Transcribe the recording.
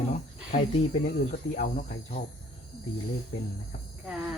เนาะใครตีเป็นอย่างอื่นก็ตีเอาเนาะใครชอบตีเลขเป็นนะครับ ค่ะ